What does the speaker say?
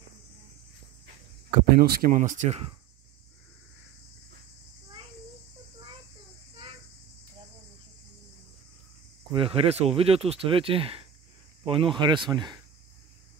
Капиновски манастир. Ако ви е харесало видеото, оставете по едно харесване.